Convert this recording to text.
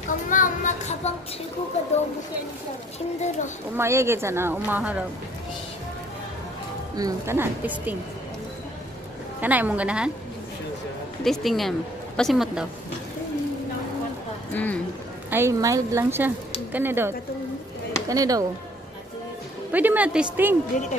엄마, 엄마 가방 들고가 너무 힘들어. 엄마 얘기잖아. 엄마 하라고. Kana testing. Kana imong ganahan? Testing na mo. Pasimot daw. Ay, mild lang siya. Kani daw. Kani daw. Pwede mo na testing.